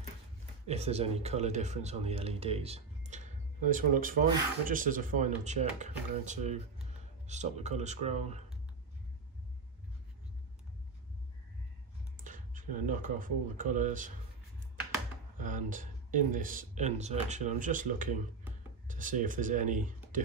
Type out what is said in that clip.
if there's any colour difference on the LEDs. Now this one looks fine, but just as a final check, I'm going to stop the colour scroll. Just going to knock off all the colours, and in this end section I'm just looking to see if there's any